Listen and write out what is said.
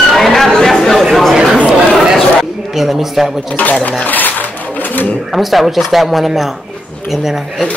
Yeah, let me start with just that amount. I'm going to start with just that one amount. And then